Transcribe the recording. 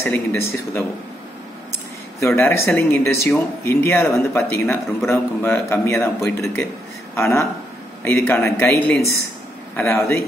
Selling industries உதவும். இதோட direct selling இண்டஸ்ட்ரியும் இந்தியாவில் வந்து பார்த்தீங்கன்னா ரொம்ப ரொம்ப கம்மியாக தான் போயிட்டுருக்கு. ஆனால் இதுக்கான கைட்லைன்ஸ், அதாவது